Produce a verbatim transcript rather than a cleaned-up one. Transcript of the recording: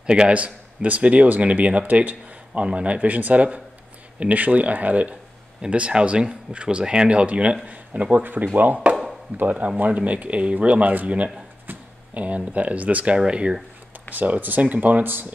Hey guys, this video is going to be an update on my night vision setup. Initially I had it in this housing, which was a handheld unit, and it worked pretty well, but I wanted to make a rail mounted unit, and that is this guy right here. So it's the same components.